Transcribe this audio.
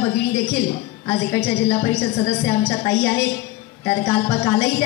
भगिनी देखील आज इकडच्या जिल्हा परिषद सदस्य आमच्या ताई आहेत. तर कालही त्या.